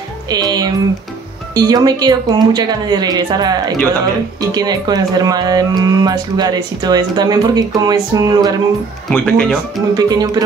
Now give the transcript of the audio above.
Y yo me quedo con muchas ganas de regresar a Ecuador y conocer más lugares y todo eso. También porque como es un lugar muy pequeño, muy pequeño, pero